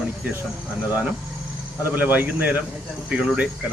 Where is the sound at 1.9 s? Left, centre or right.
Right.